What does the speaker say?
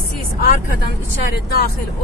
Siz arkadan içəri daxil.